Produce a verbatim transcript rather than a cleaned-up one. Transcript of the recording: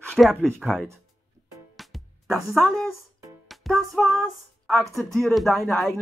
Sterblichkeit. Das ist alles. Das war's. Akzeptiere deine eigene